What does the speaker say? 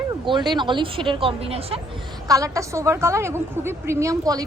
Golden olive শেডের combination, কালারটা sober colour এবং খুবই প্রিমিয়াম কোয়ালিটি।